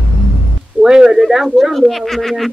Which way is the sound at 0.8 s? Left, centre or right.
Centre.